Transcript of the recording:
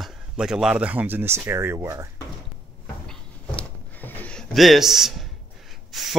like a lot of the homes in this area were. This